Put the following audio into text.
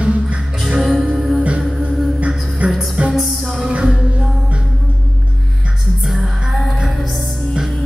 Truth, for it's been so long since I have seen.